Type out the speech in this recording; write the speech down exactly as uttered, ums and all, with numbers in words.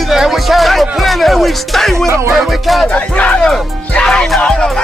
And we came with plenty. And we stay with them. And we came with plenty.